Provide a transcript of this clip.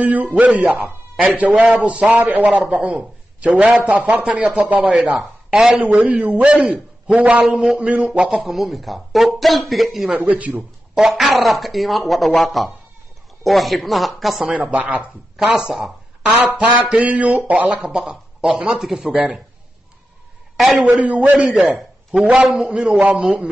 Weliya ah. Aljawaabu asaabic walarbacuun, jawaabta 47da. Alweliyu weli huwa almu'minu, waa qofka mu'minkaa oo qalbiga iimaan uga jiro oo carabka iimaan uga dhawaaqa oo xibnaha ka samayna daacaadkii kaasa ah. Attaqiyu, oo alla ka baqa oo xumaantii ka fogaana. Alweliyu weliga huwa almu'minu, waa mu'min.